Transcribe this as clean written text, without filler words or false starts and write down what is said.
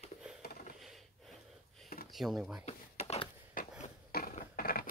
It's the only way.